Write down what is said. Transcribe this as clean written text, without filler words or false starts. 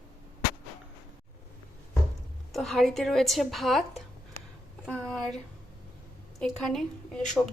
তো হাঁড়িতে রয়েছে ভাত, আর এখানে সবজি।